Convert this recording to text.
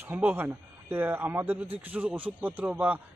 সম্ভব হয় না। তো আমাদের যদি কিছু ওষুধপত্র বা।